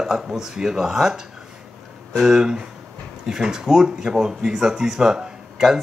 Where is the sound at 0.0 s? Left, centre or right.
Centre.